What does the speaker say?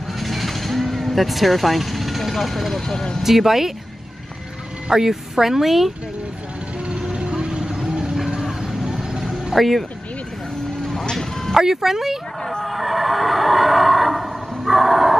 That's terrifying. Do you bite? Are you friendly? Are you friendly?